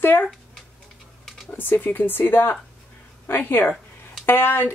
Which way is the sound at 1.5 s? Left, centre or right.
Left.